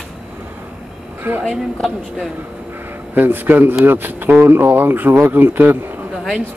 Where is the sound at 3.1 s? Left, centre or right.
Right.